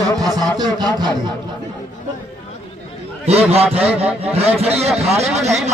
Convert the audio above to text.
हो, फंसाते हो क्या खाली? एक बात है, रेफरी अखाड़े में नहीं।